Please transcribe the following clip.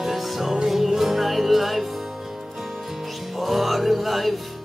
This old nightlife, party life.